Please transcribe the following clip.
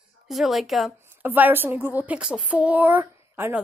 Is there like a virus on your Google Pixel 4? I don't know.